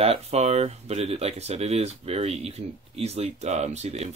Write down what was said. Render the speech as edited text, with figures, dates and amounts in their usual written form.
That far, but it, like I said, it is very, you can easily see the